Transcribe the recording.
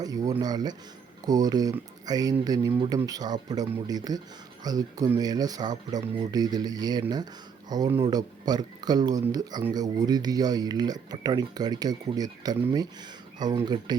இவனால் ஒரு 5 நிமிடம் சாப்பிட முடியுது, அதுக்கு மேலே சாப்பிட முடியுதில்லை. ஏன்னா அவனோட பற்கள் வந்து அங்கே உறுதியாக இல்லை. பட்டாணி கடிக்கக்கூடிய தன்மை அவங்ககிட்ட.